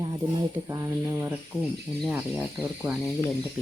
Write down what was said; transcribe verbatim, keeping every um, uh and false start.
ആദ്യമായിട്ട് കാണുന്നവർക്കും എന്നെ അറിയാത്തവർക്കും ആണെങ്കിൽ എന്റെ.